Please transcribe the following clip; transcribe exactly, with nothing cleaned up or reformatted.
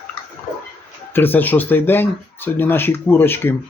тридцять шостий день сьогодні нашій курочки.